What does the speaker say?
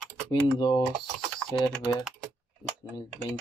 Windows Server 2020.